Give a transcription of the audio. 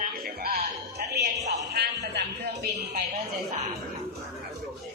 นักเรียนสองท่านประจำเครื่องบิน Fighter J3 ค่ะ